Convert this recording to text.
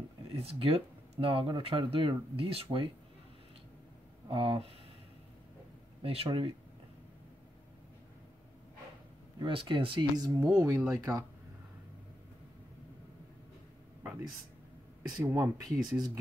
It's good. Now I'm gonna try to do it this way. Make sure you guys can see it's moving like a, but it's in one piece. It's good.